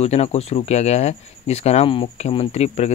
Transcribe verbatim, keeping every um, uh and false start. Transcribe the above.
योजना को शुरू किया गया है जिसका नाम मुख्यमंत्री प्रगति।